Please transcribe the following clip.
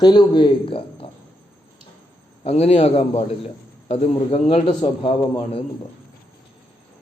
ഉപയോഗിക്കാത്ത അങ്ങനെയാകാൻ പാടില്ല. അത് മൃഗങ്ങളുടെ സ്വഭാവമാണ് എന്ന് പറഞ്ഞു.